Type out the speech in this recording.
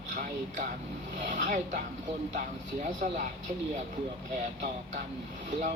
ภัยกัน ให้ต่างคนต่างเสียสละเฉลี่ยเผื่อแผ่ต่อกันเรา